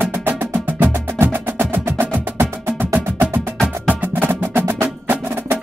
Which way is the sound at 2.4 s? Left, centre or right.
Right.